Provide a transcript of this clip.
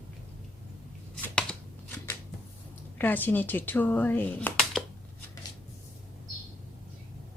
ราชินีถือถ้วย